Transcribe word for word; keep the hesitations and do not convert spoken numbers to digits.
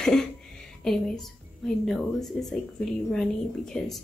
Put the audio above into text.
Anyways, my nose is like really runny because